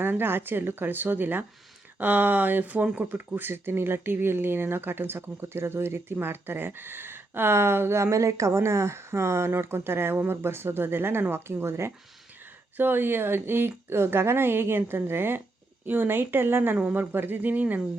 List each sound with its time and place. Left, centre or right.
0.0 s speech: right
3.2 s speech: right
12.7 s speech: right